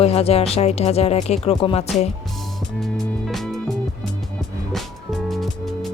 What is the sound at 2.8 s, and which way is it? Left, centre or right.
Music, centre.